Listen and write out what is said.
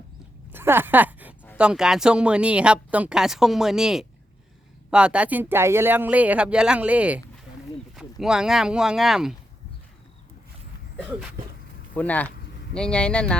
ต้องการส่งมือนี้ครับ ต้องการส่งมือนี้ เปล่าตัดสินใจอย่าลังเลครับอย่าลังเล ง่วงงามง่วงงาม คุณนะใหญ่ๆนั่นนะ